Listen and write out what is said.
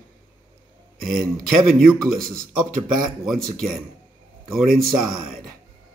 And Kevin Youkilis is up to bat once again. Going inside.